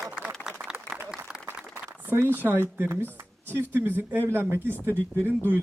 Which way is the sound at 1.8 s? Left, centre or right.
Right.